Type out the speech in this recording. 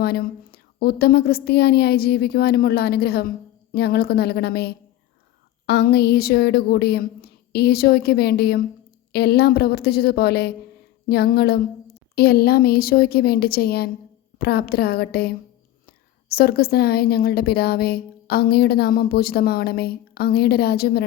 ഉത്തമ ക്രിസ്ത്യാനിയായി ജീവിക്കുവാനുമുള്ള അനുഗ്രഹം ഞങ്ങൾക്ക് നൽകണമേ. അങ്ങ് ഈശോയുടെ കൂടിയും ഈശോയ്ക്ക് വേണ്ടിയും എല്ലാം പ്രവർത്തിച്ചതുപോലെ ഞങ്ങളും എല്ലാം ഈശോയ്ക്ക് വേണ്ടി ചെയ്യാൻ പ്രാപ്തരാകട്ടെ. സ്വർഗസ്ഥനായ ഞങ്ങളുടെ പിതാവേ, അങ്ങയുടെ നാമം പൂജിതമാകണമേ. അങ്ങയുടെ രാജ്യം വരണമേ.